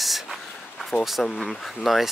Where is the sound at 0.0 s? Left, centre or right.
Centre.